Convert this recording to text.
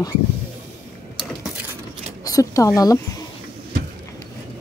Süt de alalım.